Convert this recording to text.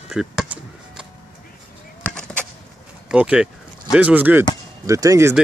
Okay, this was good. The thing is this.